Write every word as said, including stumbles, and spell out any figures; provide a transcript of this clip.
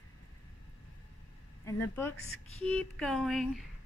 And the books keep going.